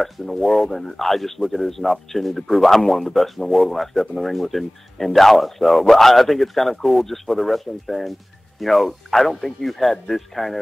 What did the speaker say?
In the world, and I just look at it as an opportunity to prove I'm one of the best in the world when I step in the ring with him in Dallas. So, but I think it's kind of cool just for the wrestling fans. You know, I don't think you've had this kind